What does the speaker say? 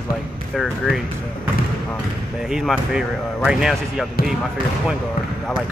Like third grade, so but he's my favorite. Right now, since he out the league, my favorite point guard. I like.